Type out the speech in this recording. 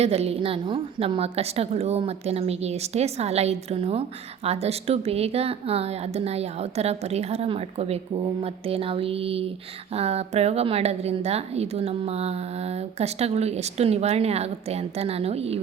ವಿಡಿಯೋದಲ್ಲಿ ನಾನು ನಮ್ಮ ಕಷ್ಟಗಳು ಮತ್ತು ನಮಗೆ ಎಷ್ಟೇ ಸಾಲ ಇದ್ರೂ ಆದಷ್ಟು ಬೇಗ ಅದನ್ನು ಯಾವ ಥರ ಪರಿಹಾರ ಮಾಡ್ಕೋಬೇಕು ಮತ್ತು ನಾವು ಈ ಪ್ರಯೋಗ ಮಾಡೋದ್ರಿಂದ ಇದು ನಮ್ಮ ಕಷ್ಟಗಳು ಎಷ್ಟು ನಿವಾರಣೆ ಆಗುತ್ತೆ ಅಂತ ನಾನು ಈ.